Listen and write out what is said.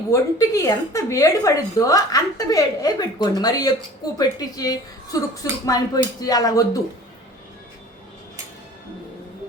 ఒంటికి ఎంత వేడి పడిద్దో అంత వేడే పెట్టుకోండి. మరి ఎక్కువ పెట్టించి సురుకు సురుకు మానిపోయి అలా వద్దు.